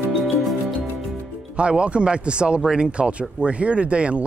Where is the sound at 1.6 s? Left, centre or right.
Right.